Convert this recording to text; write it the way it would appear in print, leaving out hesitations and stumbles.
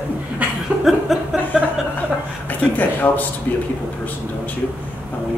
I think that helps to be a people person, don't you? When